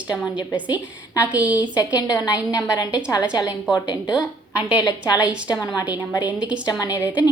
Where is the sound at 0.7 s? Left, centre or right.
Left.